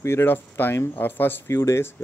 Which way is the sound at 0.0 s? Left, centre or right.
Left.